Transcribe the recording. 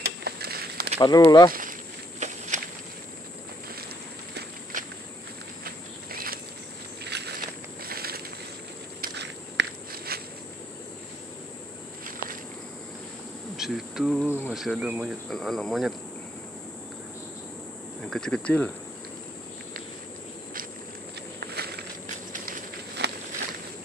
Dulu lah. Di situ masih ada monyet, anak-anak monyet yang kecil-kecil.